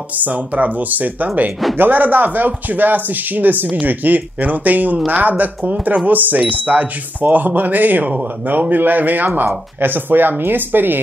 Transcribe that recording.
Opção para você também. Galera da Avell que estiver assistindo esse vídeo aqui, eu não tenho nada contra vocês, tá? De forma nenhuma, não me levem a mal. Essa foi a minha experiência.